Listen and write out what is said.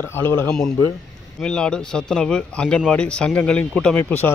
அலுவலகம் முன்பு தமிழ்நாடு சத்துணவு அங்கன்வாடி சங்கங்களின் கூட்டமைப்பு.